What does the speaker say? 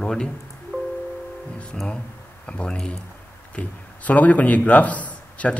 Load. Yes, no, ambayo ni hii. Okay. So unakuja kwenye graphs chart.